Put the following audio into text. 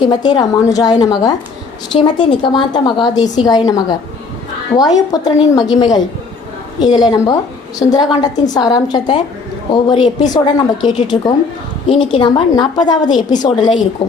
ஸ்ரீமதே ராமானுஜாய நமக. ஸ்ரீமதி நிகமாந்த மகாதேசிகாய நமக. வாயுபுத்திரனின் மகிமைகள். இதில் நம்ம சுந்தரகாண்டத்தின் சாராம்சத்தை ஒவ்வொரு எபிசோடாக நம்ம கேட்டுட்ருக்கோம். இன்றைக்கி நம்ம 40வது எபிசோடில் இருக்கோம்.